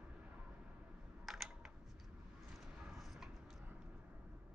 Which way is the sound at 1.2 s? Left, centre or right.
Centre.